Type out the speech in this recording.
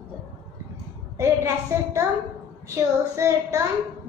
ഒരു ഡ്രസ്സ് കിട്ടും, ഷൂസ് കിട്ടും.